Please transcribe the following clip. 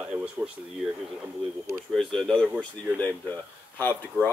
And was Horse of the Year. He was an unbelievable horse. Raised another Horse of the Year named Havre de Grace.